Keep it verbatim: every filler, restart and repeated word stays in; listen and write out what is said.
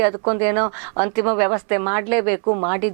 ಅದಕ್ಕೊಂದೇನೋ ಅಂತಿಮ ವ್ಯವಸ್ಥೆ ಮಾಡಲೇಬೇಕು, ಮಾಡಿ.